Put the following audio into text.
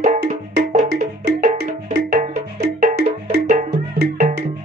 (no speech)